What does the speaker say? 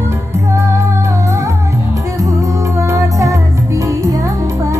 Sebuah tasbih yang.